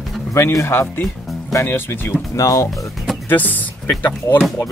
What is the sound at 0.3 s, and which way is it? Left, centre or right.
Speech, left.